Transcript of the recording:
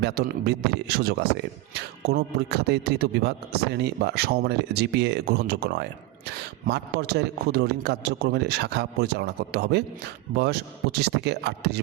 বেতন বৃদ্ধির সুযোগ আছে। কোনো পরীক্ষাতেই তৃতীয় বিভাগ, শ্রেণী বা সমমানের জিপিএ গ্রহণযোগ্য নয়। মাঠ পর্যায়ের ক্ষুদ্র ঋণ কার্যক্রমের শাখা পরিচালনা করতে হবে। বয়স 25 থেকে 38।